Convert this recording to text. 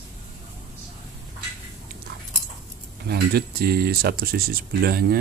Lanjut di satu sisi sebelahnya.